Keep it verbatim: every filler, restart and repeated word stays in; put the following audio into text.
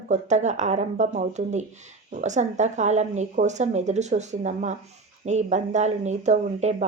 కొత్తగా ఆరంభం అవుతుంది. వసంతకాలం నీ కోసం ఎదురు చూస్తుందమ్మా. నీ బంధాలు నీతో ఉంటే.